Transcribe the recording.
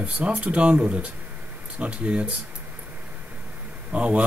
So I have to download it. It's not here yet. Oh well.